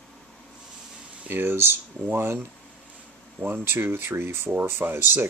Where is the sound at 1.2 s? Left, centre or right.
Right.